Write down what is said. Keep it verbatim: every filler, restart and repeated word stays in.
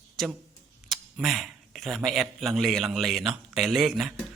จะ แม่ก็ทำให้แอดลังเลลังเลเนาะแต่เลขนะ